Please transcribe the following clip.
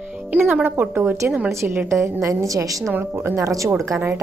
ഇനി നമ്മുടെ പുട്ടുകുറ്റി നമ്മൾ ചില്ലിട്ടതിന് ശേഷം നമ്മൾ നിറച്ച് കൊടുക്കാനായിട്ട്.